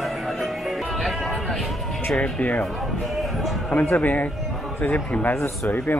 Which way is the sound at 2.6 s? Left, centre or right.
Centre.